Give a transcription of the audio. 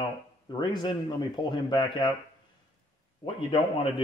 The reason, let me pull him back out. What you don't want to do